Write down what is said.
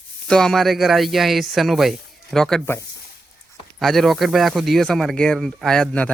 તો અમારે ઘર આવી ગયા એ સનુભાઈ, રોકેટભાઈ. આજે રોકેટભાઈ આખો દિવસ અમારે ઘેર આયા જ નતા.